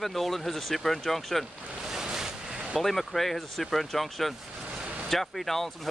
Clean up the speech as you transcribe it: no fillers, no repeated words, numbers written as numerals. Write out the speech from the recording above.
Nolan has a super injunction. Willie McCrea has a super injunction. Jeffrey Donaldson.